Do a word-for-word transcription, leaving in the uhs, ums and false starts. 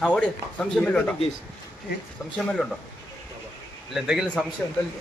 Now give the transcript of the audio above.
ആ ഓടി. സംശയം വല്ലതും ഉണ്ടോ? സംശയം വല്ലതും ഉണ്ടോ? ഇല്ല, എന്തെങ്കിലും സംശയം എന്തായാലും.